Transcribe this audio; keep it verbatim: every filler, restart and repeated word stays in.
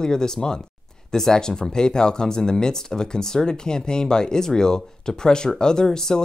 Earlier this month. This action from PayPal comes in the midst of a concerted campaign by Israel to pressure other Silicon